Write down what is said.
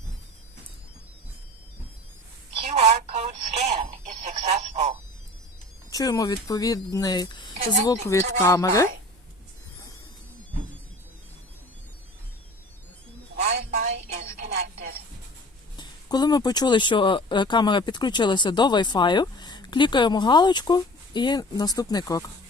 QR code scan is successful. Чуємо відповідний звук від камери. Wi-Fi is connected. Коли ми почули, що камера підключилася до Wi-Fi, клікаємо галочку і наступний крок.